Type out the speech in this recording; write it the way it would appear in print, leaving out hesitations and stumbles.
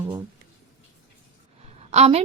আমের।